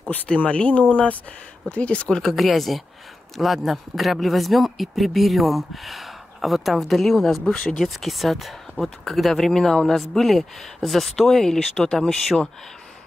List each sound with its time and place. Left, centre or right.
0.4 s speech: left
2.2 s speech: centre
8.0 s speech: centre